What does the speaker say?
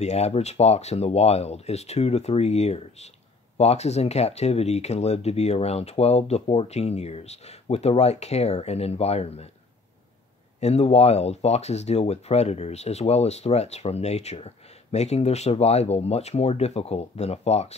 The average fox in the wild is 2 to 3 years. Foxes in captivity can live to be around 12 to 14 years with the right care and environment. In the wild, foxes deal with predators as well as threats from nature, making their survival much more difficult than a fox.